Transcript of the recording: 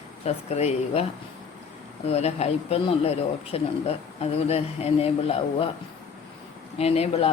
Subscribe ചെയ്യുക. അതുപോലെ hype എന്നുള്ളൊരു ഓപ്ഷനുണ്ട്, അതുകൂടെ എനേബിൾ ആവുക. എനേബിൾ.